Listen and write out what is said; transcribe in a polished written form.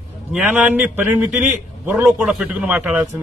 జ్ఞానాన్ని, పరిణితిని బుర్రలో కూడా పెట్టుకుని మాట్లాడాల్సింది.